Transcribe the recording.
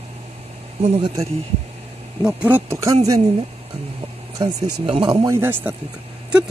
物語のプロット完全にね、完成しま、まあ思い出したというか、ちょっと。